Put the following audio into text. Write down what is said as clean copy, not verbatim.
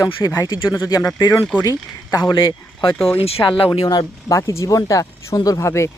অংশ এই ভাইটির জন্য যদি আমরা প্রেরণ করি, তাহলে হয়তো ইনশাআল্লাহ উনি ওনার বাকি জীবনটা সুন্দরভাবে।